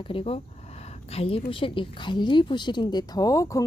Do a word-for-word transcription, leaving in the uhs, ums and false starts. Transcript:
그리고 갈리부실, 이 갈리부실인데 더